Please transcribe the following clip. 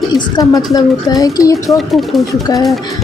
इसका मतलब होता है कि ये थोड़ा कुक हो चुका है।